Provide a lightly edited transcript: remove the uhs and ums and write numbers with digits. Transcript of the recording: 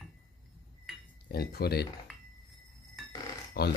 and put it on the